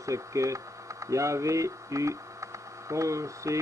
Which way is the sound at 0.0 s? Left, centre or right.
Right.